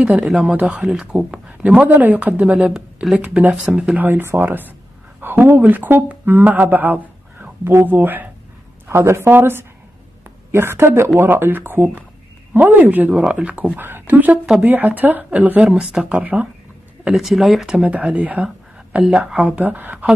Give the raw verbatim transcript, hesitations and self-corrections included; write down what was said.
إلى ما داخل الكوب. لماذا لا يقدم لك بنفسه مثل هاي الفارس؟ هو والكوب مع بعض بوضوح. هذا الفارس يختبئ وراء الكوب. ماذا يوجد وراء الكوب؟ توجد طبيعته الغير مستقرة التي لا يعتمد عليها، اللعابة.